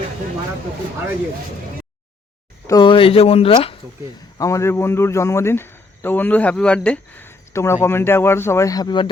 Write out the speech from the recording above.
তো এই যে বন্ধুরা, আমাদের বন্ধুর জন্মদিন। তো বন্ধু, হ্যাপি বার্থডে। তোমরা কমেন্টে একবার সবাই হ্যাপি বার্থডে।